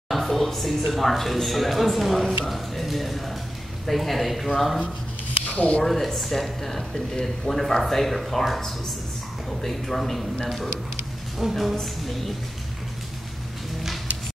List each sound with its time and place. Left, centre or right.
0.1 s speech: centre
5.5 s speech: left
5.9 s speech: centre
11.3 s speech: centre